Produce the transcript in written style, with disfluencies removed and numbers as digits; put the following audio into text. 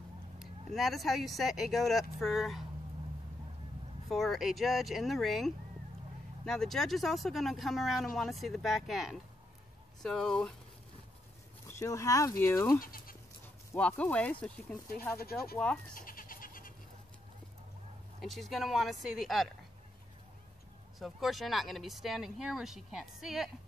And that is how you set a goat up for a judge in the ring. Now the judge is also going to come around and want to see the back end. So she'll have you walk away so she can see how the goat walks. And she's going to want to see the udder. So of course you're not going to be standing here where she can't see it.